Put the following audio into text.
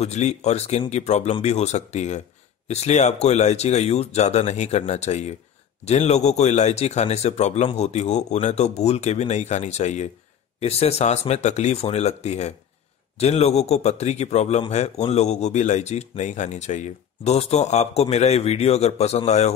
खुजली और स्किन की प्रॉब्लम भी हो सकती है, इसलिए आपको इलायची का यूज़ ज़्यादा नहीं करना चाहिए। जिन लोगों को इलायची खाने से प्रॉब्लम होती हो उन्हें तो भूल के भी नहीं खानी चाहिए, इससे सांस में तकलीफ होने लगती है। जिन लोगों को पथरी की प्रॉब्लम है उन लोगों को भी इलायची नहीं खानी चाहिए। दोस्तों, आपको मेरा ये वीडियो अगर पसंद आया हो।